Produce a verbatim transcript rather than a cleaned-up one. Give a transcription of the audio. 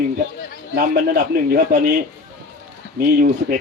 นำเป็นอันดับหนึ่งอยู่ครับตอนนี้ มีอยู่ สิบเอ็ด